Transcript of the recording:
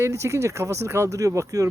Elini çekince kafasını kaldırıyor, bakıyorum.